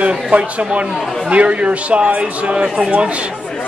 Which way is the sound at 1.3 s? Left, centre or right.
Right.